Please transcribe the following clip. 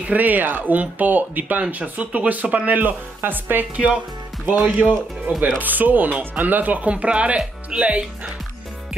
Crea un po' di pancia sotto questo pannello a specchio. Voglio, ovvero sono andato a comprare lei, che